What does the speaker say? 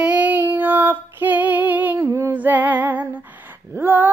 King of kings and Lord.